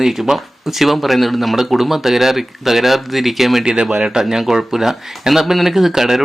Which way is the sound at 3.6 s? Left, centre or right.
Centre.